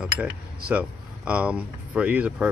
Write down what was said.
Okay, so for ease of